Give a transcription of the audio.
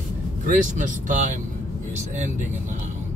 Christmas time is ending now.